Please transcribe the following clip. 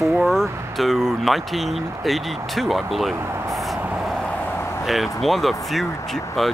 To 1982, I believe. And it's one of the few